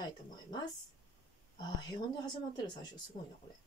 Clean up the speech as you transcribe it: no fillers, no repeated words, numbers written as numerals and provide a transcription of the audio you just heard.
いと思います。あー、ヘ音で始まってる最初。すごいな、これ。